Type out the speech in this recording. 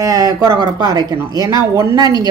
கொரகொரப்பாக அரைக்கணும். ஏன்னா ஒன்றா நீங்கள்